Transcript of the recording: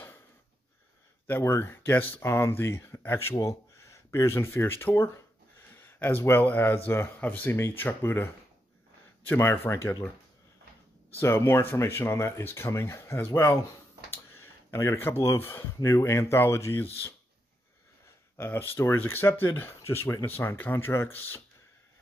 That were guests on the actual Beers and Fears tour, as well as obviously me, Chuck Buda, Tim Meyer, Frank Edler. So more information on that is coming as well. And I got a couple of new anthologies, stories accepted, just waiting to sign contracts.